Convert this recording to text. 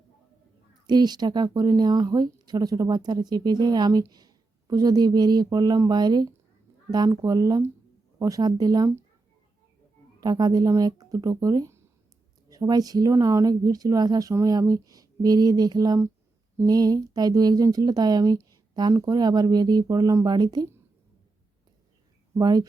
30 টাকা করে নেওয়া হয়। ছোটো ছোটো বাচ্চারা চেপে যায়। আমি পুজো দিয়ে বেরিয়ে পড়লাম বাইরে, দান করলাম, প্রসাদ দিলাম, টাকা দিলাম এক দুটো করে। সবাই ছিল না, অনেক ভিড় ছিল আসার সময়। আমি বেরিয়ে দেখলাম নেই, তাই দু একজন ছিল, তাই আমি দান করে আবার বেরিয়ে পড়লাম বাড়িতে। বাড়ি।